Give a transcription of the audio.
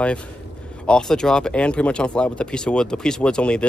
Off the drop and pretty much on flat with a piece of wood. The piece of wood's only this.